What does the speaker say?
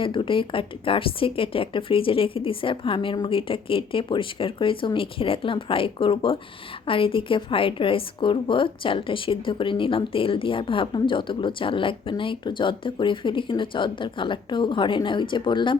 দুটোই কাটছি, কেটে একটা ফ্রিজে রেখে দিয়েছি। আর ফার্মের মুরগিটা কেটে পরিষ্কার করে তো মেখে রাখলাম, ফ্রাই করব। আর এদিকে ফ্রাইড রাইস করব। চালটা সিদ্ধ করে নিলাম তেল দিয়ে। আর ভাবলাম যতগুলো চাল লাগবে না, একটু জর্দা করে ফেলি, কিন্তু জর্দার কালারটাও ঘরে না, ওই যে বললাম।